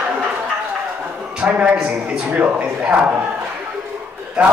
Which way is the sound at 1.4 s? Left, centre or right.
Centre.